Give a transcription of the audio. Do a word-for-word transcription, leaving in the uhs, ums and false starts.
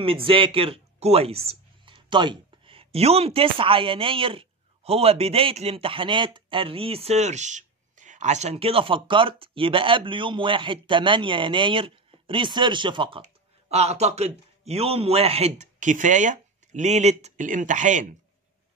متذاكر كويس. طيب يوم تسعة يناير هو بداية الامتحانات ال research، عشان كده فكرت يبقى قبل يوم واحد تمانية يناير research فقط. أعتقد يوم واحد كفاية ليلة الامتحان.